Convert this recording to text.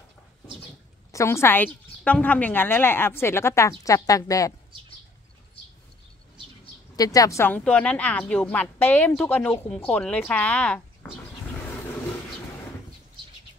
สงสัยต้องทำอย่างนั้นแล้วแหละอาบเสร็จแล้วก็ตากจับตากแดด จะจับสองตัวนั้นอาบอยู่หมัดเต็มทุกอนูขุมขนเลยค่ะ